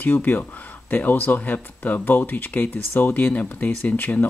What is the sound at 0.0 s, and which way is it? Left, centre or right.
Speech, left.